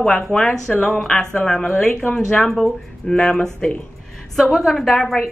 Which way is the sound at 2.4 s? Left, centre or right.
Centre.